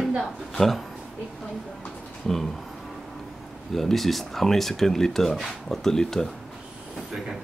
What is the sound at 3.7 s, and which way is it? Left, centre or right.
Speech, centre.